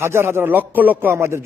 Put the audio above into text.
হাজার হাজার লক্ষ লক্ষ আমাদের।